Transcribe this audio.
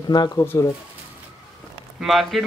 इतना खूबसूरत। मार्केट।